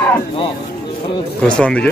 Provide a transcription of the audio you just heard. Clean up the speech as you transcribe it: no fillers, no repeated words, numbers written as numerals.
Qirg'izistonniki.